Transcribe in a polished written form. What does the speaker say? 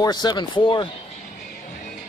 474.